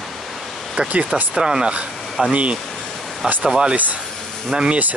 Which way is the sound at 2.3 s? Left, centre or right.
Right.